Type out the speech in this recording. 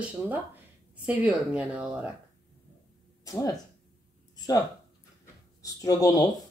Dışında seviyorum genel olarak. Evet. Güzel. Stroganov.